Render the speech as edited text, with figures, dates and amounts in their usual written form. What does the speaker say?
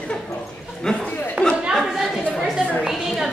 Do it. So now presenting the first ever reading of